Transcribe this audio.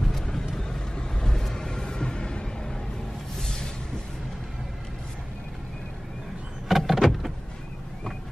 (no speech)